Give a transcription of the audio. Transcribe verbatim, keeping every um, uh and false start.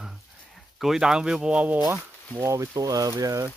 គួយដើមវាវវវវាតួវា។